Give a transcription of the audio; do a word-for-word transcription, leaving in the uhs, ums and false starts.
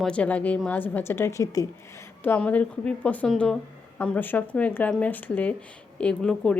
মজা লাগে এই মাছ ভাজাটা খেতে। তো আমাদের খুবই পছন্দ, আমরা সবসময় গ্রামে আসলে এগুলো করি।